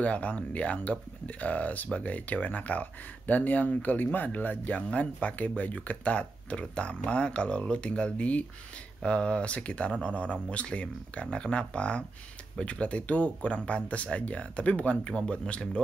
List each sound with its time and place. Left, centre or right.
0.0 s speech: left